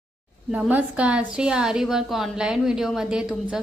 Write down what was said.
नमस्कार, श्री आरी work online व्हिडिओमध्ये तुमचं.